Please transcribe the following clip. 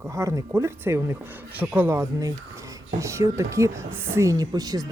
Гарний колір цей у них шоколадний. І ще отакі сині по 60.